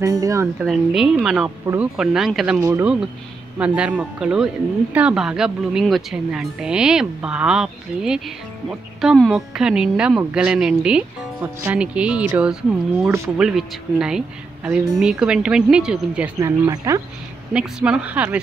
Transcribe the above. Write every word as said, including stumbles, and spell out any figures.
ప్లెజెంట్గా ఉంది కదండి. మనం అప్పుడు కొన్నాం కదా మూడు మందార మొక్కలు, ఎంత బాగా బ్లూమింగ్ వచ్చిందంటే బాప్రే, మొత్తం మొక్క నిండా మొగ్గలేనండి. మొత్తానికి ఈరోజు మూడు పువ్వులు విచ్చుకున్నాయి. అవి మీకు వెంట వెంటనే చూపించేస్తున్నాను అనమాట. నెక్స్ట్ మనం హార్వెస్ట్.